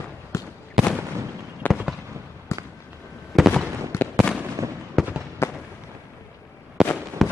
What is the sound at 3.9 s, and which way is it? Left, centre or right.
Fireworks, left.